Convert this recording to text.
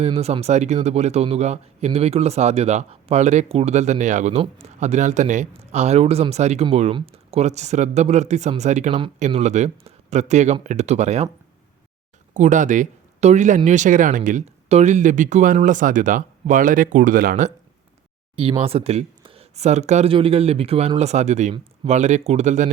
നിന്ന് സംസാരിക്കുന്നത് പോലെ തോന്നുക എന്നിവയ്ക്കുള്ള സാധ്യത വളരെ കൂടുതൽ തന്നെയാകുന്നു. അതിനാൽ തന്നെ ആരോട് സംസാരിക്കുമ്പോഴും കുറച്ച് ശ്രദ്ധ പുലർത്തി സംസാരിക്കണം എന്നുള്ളത് പ്രത്യേകം എടുത്തു പറയാം. കൂടാതെ തൊഴിലന്വേഷകരാണെങ്കിൽ തൊഴിൽ ലഭിക്കുവാനുള്ള സാധ്യത വളരെ കൂടുതലാണ്. ഈ മാസത്തിൽ സർക്കാർ ജോലികൾ ലഭിക്കുവാനുള്ള സാധ്യതയും വളരെ കൂടുതൽ തന്നെ.